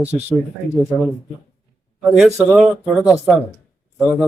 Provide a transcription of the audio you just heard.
शिष्यवृत्ती हे सगळं होतं. आणि हे सगळं करत असताना खरं तर.